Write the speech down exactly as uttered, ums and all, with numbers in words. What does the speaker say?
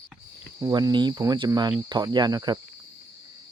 วันนี้ผมก็จะมาถอดหญ้านะครับ